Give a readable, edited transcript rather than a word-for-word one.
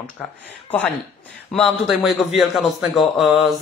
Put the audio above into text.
Kochani, mam tutaj mojego wielkanocnego